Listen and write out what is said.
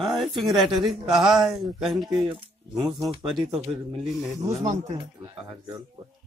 हाँ, फिंगर कहा है कहीं कि घूस वूस पड़ी तो फिर मिली नहीं। घूस मांगते हैं। कहा।